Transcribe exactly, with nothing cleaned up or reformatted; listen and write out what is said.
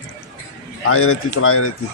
ஆயிரத்தி தொள்ளாயிரத்தி.